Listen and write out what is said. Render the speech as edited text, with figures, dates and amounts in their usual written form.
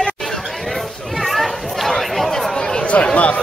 Sorry, Mark.